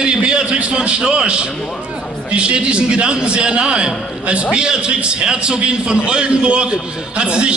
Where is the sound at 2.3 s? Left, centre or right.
Right.